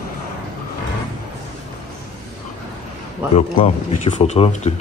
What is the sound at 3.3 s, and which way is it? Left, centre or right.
Speech, left.